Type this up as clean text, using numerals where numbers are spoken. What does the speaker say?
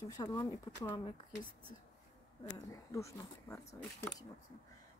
Usiadłam i poczułam, jak jest duszno bardzo i świeci mocno.